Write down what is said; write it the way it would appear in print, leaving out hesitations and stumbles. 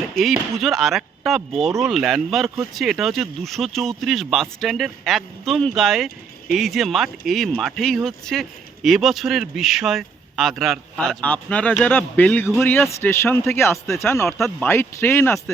এই পুজোর আর একটা বড় ল্যান্ডমার্ক হচ্ছে, এটা হচ্ছে 234 বাস স্ট্যান্ডের একদম গায়ে এই যে মাঠ, এই মাঠেই হচ্ছে এবছরের বিস্ময় আগ্রার। আর আপনারা যারা বেলঘরিয়া স্টেশন থেকে আসতে চান, অর্থাৎ বাই ট্রেন আসতে